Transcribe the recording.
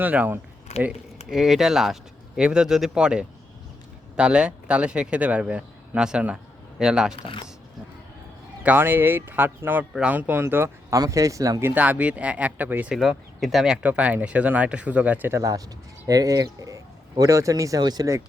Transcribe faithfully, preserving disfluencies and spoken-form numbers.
Round, এটা last. এর ভিতর যদি পড়ে তাহলে তাহলে সে খেতে পারবে, না স্যার না, এটা লাস্ট চান্স। কারণ এই third number round পর্যন্ত আমরা খেলেছিলাম, কিন্তু আবিদ একটা পেয়েছিল, কিন্তু আমি একটাও পাইনি, সেজন্য আরেকটা সুযোগ আছে, এটা লাস্ট। ওটা হচ্ছে নিচে হয়েছিল।